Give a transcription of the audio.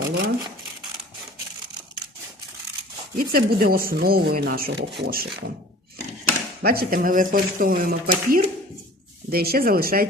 І це буде основою нашого кошику. Бачите, ми використовуємо папір, де ще залишається.